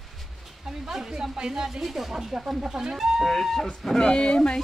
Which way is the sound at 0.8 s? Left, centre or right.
Centre.